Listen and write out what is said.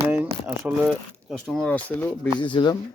আসলে কাস্টমার আসছিল, বিজি ছিলাম।